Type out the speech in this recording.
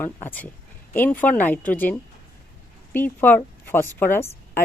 আছে। N for nitrogen, P for phosphorus R.